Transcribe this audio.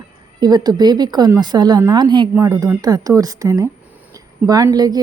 ಇವತ್ತು ಬೇಬಿಕಾರ್ನ್ ಮಸಾಲ ನಾನು ಹೇಗೆ ಮಾಡೋದು ಅಂತ ತೋರಿಸ್ತೇನೆ. ಬಾಣಲೆಗೆ.